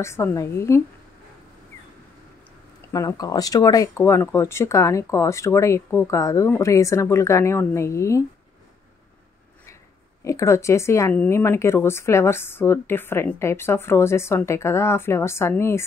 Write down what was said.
ఉన్నాయి. మనం కాస్ట్ కూడా ఎక్కువ అనుకోవచ్చు, కానీ కాస్ట్ కూడా ఎక్కువ కాదు, రీజనబుల్గానే ఉన్నాయి. ఇక్కడ వచ్చేసి అన్నీ మనకి rose flowers, different types of roses ఉంటాయి కదా, ఆ ఫ్లవర్స్ అన్నీ.